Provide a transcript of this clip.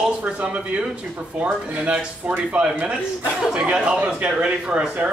For some of you to perform in the next 45 minutes to help us get ready for our ceremony.